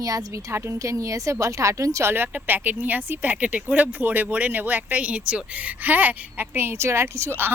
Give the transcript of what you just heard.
নিয়ে আসবি ঠাটুনকে, নিয়ে এসে বল ঠাটুন চলো একটা প্যাকেট নিয়ে আসি, প্যাকেটে করে ভরে ভরে নেবো একটা এঁচোড়। হ্যাঁ, একটা এঁচোড় আর কিছু।